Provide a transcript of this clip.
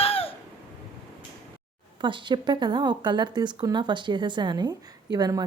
First చెప్పా కదా, ఒక కలర్ తీసుకున్నా ఫస్ట్ చేసేసా అని, ఇవన్నమాట.